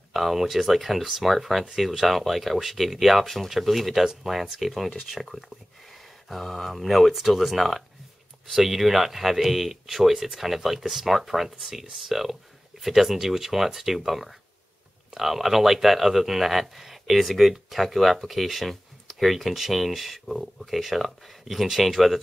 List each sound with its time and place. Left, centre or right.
0.1 s speech: centre
4.0 s speech: centre
4.6 s speech: centre
6.4 s speech: centre